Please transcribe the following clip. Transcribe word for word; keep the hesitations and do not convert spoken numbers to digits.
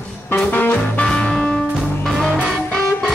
(no speech)